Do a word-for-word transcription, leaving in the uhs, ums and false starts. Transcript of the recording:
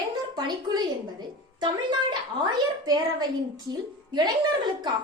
இளைஞர் பணிக்குழு என்பது தமிழ்நாடு ஆயர் பேரவையின் கீழ் இளைஞர்களுக்காக.